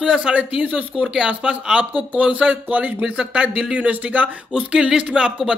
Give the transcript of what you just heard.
या 350 स्कोर के आसपास आपको कौन सा कॉलेज मिल सकता है दिल्ली यूनिवर्सिटी का, उसकी लिस्ट मैं आपको।